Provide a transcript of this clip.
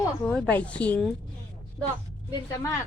โอ้ยใบคิง ดอกเบญจมาศ